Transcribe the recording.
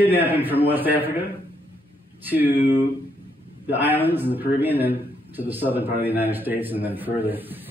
Kidnapping from West Africa to the islands in the Caribbean and to the southern part of the United States and then further.